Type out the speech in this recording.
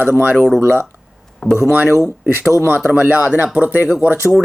ഉസ്താദുമാരോടുള്ള ബഹുമാനവും ഇഷ്ടവും മാത്രമല്ല, അതിനപ്പുറത്തേക്ക് കുറച്ചുകൂടി.